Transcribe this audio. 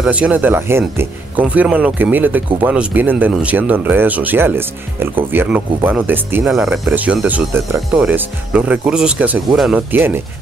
Declaraciones de la gente confirman lo que miles de cubanos vienen denunciando en redes sociales. El gobierno cubano destina a la represión de sus detractores los recursos que asegura no tiene.